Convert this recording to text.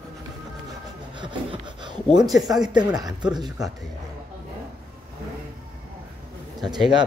원체 싸기 때문에 안 떨어질 것 같아요. 자, 제가.